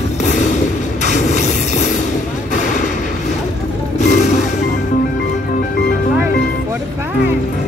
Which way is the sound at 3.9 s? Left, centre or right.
Left.